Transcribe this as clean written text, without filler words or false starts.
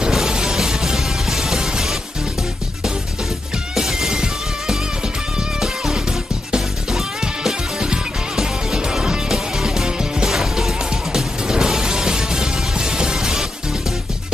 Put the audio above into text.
(no speech)